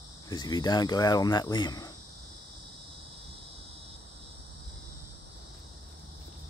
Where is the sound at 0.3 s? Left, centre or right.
Centre.